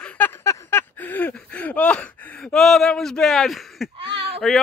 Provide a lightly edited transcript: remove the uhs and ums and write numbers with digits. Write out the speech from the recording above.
Oh, that was bad. Ow. Are you